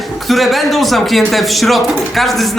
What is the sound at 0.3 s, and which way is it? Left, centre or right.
Speech, centre.